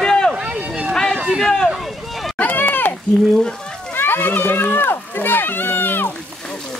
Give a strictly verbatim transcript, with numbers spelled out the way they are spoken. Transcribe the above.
Allez, Timéo! Allez! Timéo, ils ont gagné. C'est bien.